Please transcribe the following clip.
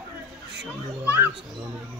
Shalom.